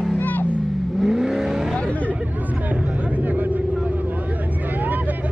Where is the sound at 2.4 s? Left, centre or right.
Right.